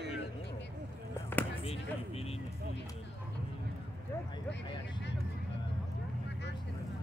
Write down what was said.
You've been in the season.